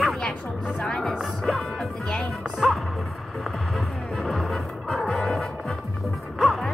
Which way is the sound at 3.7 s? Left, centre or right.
Centre.